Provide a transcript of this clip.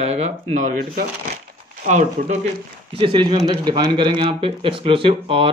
आएगा nor gate का output. Okay, इसी सीरीज में हम नेक्स्ट डिफाइन करेंगे यहाँ पे एक्सक्लूसिव और।